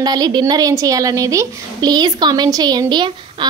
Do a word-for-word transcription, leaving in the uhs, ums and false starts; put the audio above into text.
ఉండాలి, డిన్నర్ ఏం చేయాలనేది ప్లీజ్ కామెంట్ చేయండి.